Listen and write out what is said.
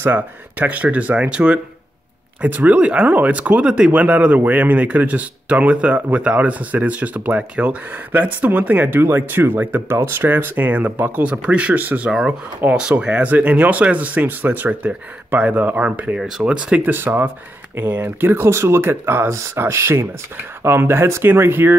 Texture design to it. It's really, I don't know, it's cool that they went out of their way. I mean, they could have just done without it since it is just a black kilt. That's the one thing I do like too, like the belt straps and the buckles. I'm pretty sure Cesaro also has it. And he also has the same slits right there by the armpit area. So let's take this off and get a closer look at Sheamus. The head scan right here.